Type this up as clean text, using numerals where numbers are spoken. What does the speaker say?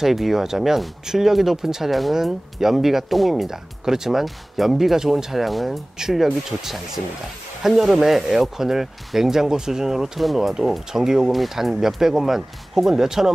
차에 비유하자면 출력이 높은 차량은 연비가 똥입니다. 그렇지만 연비가 좋은 차량은 출력이 좋지 않습니다. 한여름에 에어컨을 냉장고 수준으로 틀어놓아도 전기요금이 단 몇백 원만 혹은 몇천 원.